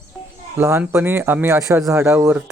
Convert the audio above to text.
लहानपणी आम्ही अशा झाडावर.